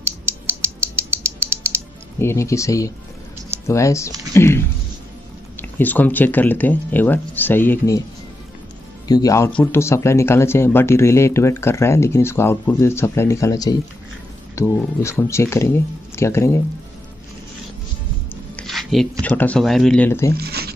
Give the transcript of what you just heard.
ये नहीं कि सही है। तो गाइस इसको हम चेक कर लेते हैं एक बार सही है कि नहीं है, क्योंकि आउटपुट तो सप्लाई निकालना चाहिए, बट ये रिले एक्टिवेट कर रहा है, लेकिन इसको आउटपुट भी सप्लाई निकालना चाहिए। तो इसको हम चेक करेंगे, क्या करेंगे, एक छोटा सा वायर भी ले लेते हैं।